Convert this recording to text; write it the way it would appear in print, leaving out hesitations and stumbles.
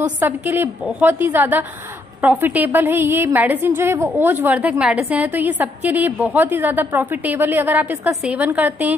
सबके लिए बहुत ही ज़्यादा प्रॉफिटेबल है। ये मेडिसिन जो है वो ओजवर्धक मेडिसिन है, तो ये सबके लिए बहुत ही ज़्यादा प्रॉफिटेबल है। अगर आप इसका सेवन करते हैं।